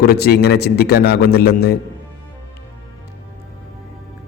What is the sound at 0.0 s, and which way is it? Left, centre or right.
A man's voice, left.